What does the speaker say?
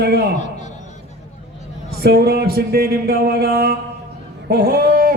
सौरभ शिंदे निमगाव वाघा. हो.